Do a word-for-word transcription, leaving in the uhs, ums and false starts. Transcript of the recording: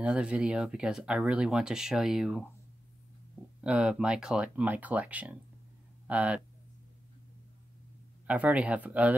Another video because I really want to show you uh, my collect my collection. Uh, I've already have other.